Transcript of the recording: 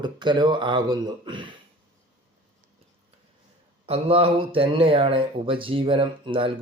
കൊടുക്കലോ ആകുന്നു. അള്ളാഹു തന്നെയാണ് ഉപജീവനം.